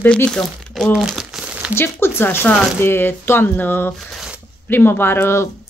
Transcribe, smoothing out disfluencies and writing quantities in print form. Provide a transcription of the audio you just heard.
Bebică, o gecuță așa de toamnă, primăvară.